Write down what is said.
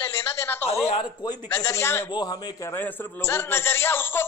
लेना देना तो। अरे यार कोई दिक्कत नहीं है, वो हमें कह रहे हैं सिर्फ लोगों को नजरिया उसको।